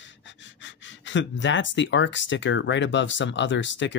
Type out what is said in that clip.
That's the ARC sticker right above some other sticker.